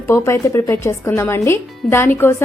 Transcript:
పోపు అయితే ప్రిపేర్ చేసుకుందామండి. దానికోసం